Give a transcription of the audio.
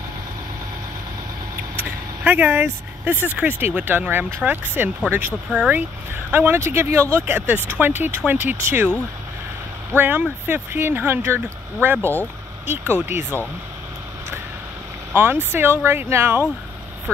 Hi guys, this is Christy with Dunn Ram Trucks in Portage La Prairie. I wanted to give you a look at this 2022 Ram 1500 Rebel EcoDiesel. On sale right now for